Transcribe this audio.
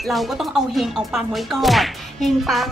เราก็ต้องเอาเฮงเอาปังไว้ก่อน เฮงปัง